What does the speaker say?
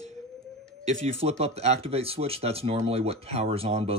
If you flip up the activate switch, that's normally what powers on both.